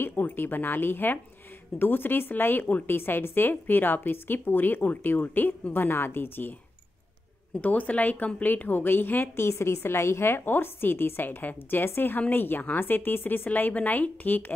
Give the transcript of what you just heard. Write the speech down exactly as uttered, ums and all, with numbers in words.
उल्टी बना ली है। दूसरी सिलाई उल्टी साइड से, फिर आप इसकी पूरी उल्टी उल्टी बना दीजिए। दो सिलाई कंप्लीट हो गई है, तीसरी सिलाई है और सीधी साइड है। जैसे हमने यहाँ से तीसरी सिलाई बनाई, ठीक।